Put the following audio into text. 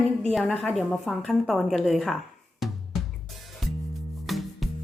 นิดเดียวนะคะ เดี๋ยวมาฟังขั้นตอนกันเลยค่ะ